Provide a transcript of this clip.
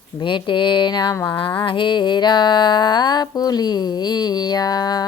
भेटेन माहेरा पुलिया।